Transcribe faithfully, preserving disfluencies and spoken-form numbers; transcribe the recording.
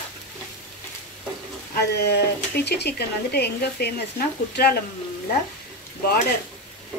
அது பிச்சி சிக்கன் வந்துட்டு எங்கே ஃபேமஸ்னால் குற்றாலமில் பார்டர்.